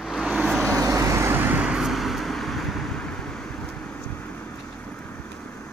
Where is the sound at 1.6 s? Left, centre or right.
Centre.